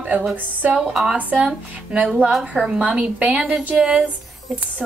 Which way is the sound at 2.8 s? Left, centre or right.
Right.